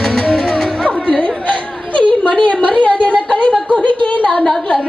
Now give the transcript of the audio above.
ಆದ್ರೆ ಈ ಮನೆಯ ಮರ್ಯಾದೆಯನ್ನ ಕಳೆಯುವ ಕೊನೆಗೆ ನಾನಾಗ್ಲಾರೆ.